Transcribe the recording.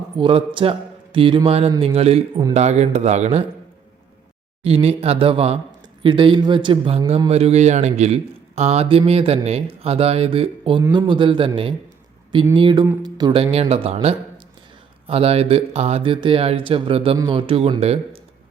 ഉറച്ച തീരുമാനം നിങ്ങളിൽ ഉണ്ടാകേണ്ടതാണ്. ഇനി അഥവാ ഇടയിൽ വച്ച് ഭംഗം വരികയാണെങ്കിൽ ആദ്യമേ തന്നെ, അതായത് 1 മുതൽ തന്നെ പിന്നീടും തുടങ്ങേണ്ടതാണ്. അതായത് ആദ്യത്തെ ആഴ്ച വ്രതം നോറ്റുകൊണ്ട്.